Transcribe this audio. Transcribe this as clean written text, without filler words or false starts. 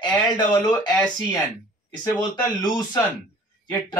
LOOSEN, इसे बोलते हैं लूसन। ये।